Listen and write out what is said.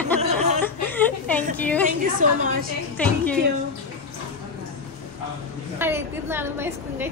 Thank you. Thank you so much. Thank you. മഴയത്തിരുന്നാണ് ice cream.